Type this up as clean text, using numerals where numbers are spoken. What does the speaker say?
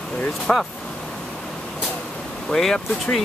There's Puff. Way up the tree.